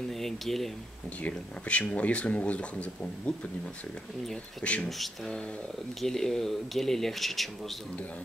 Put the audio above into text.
Гелием. Гелием. А почему? А если мы воздухом заполним, будет подниматься вверх? Нет, потому Почему? Что гелий легче, чем воздух. Да.